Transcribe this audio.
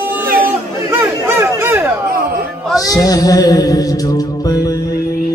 शहर जो पर।